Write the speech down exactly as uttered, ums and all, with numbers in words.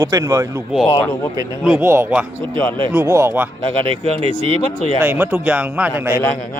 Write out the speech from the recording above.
บ่เป็นบ่ลูกบ่ออกว่ะ ลูกว่าเป็นหยัง ลูกบ่ออกว่ะ สุดยอดเลย ลูกบ่ออกว่ะ แล้วก็ได้เครื่องได้สีเบิดสุอย่าง ได้หมดทุกอย่างมาจากไหน ล่างก็งาม